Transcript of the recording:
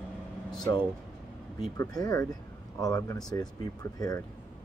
So be prepared. All I'm going to say is be prepared.